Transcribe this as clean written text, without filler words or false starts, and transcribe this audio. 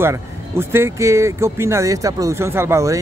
¿Usted qué opina de esta producción salvadoreña?